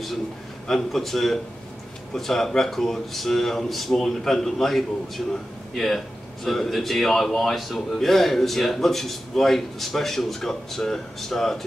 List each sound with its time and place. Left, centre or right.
0.7 s speech: centre